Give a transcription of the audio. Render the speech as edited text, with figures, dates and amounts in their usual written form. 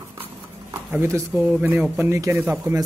अभी तो इसको मैंने ओपन नहीं किया, नहीं तो आपको मैं।